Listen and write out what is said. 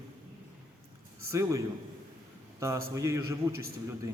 Силою та своєю живучістю в людині.